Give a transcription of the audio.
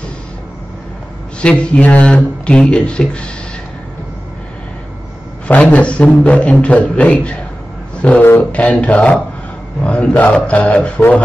6 years, T is 6. Find the simple interest rate. So enter 400.